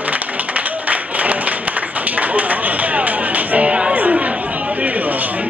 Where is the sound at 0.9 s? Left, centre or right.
Right.